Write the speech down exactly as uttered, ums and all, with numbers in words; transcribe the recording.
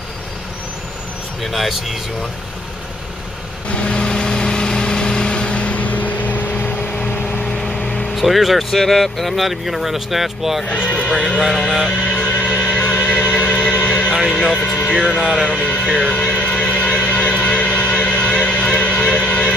This will be a nice easy one. So here's our setup, and I'm not even gonna run a snatch block. I'm just gonna bring it right on up. I don't even know if it's in gear or not. I don't even care.